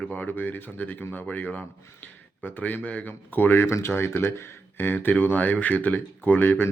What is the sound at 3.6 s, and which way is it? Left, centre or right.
A man's voice, left.